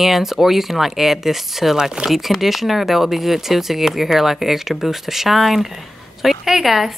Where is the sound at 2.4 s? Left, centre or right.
Centre.